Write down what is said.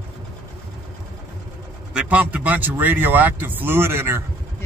They pumped a bunch of radioactive fluid in her.